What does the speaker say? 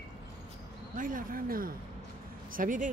¡Ay, la rana! Sabía.